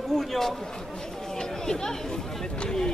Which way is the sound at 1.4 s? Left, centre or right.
Left.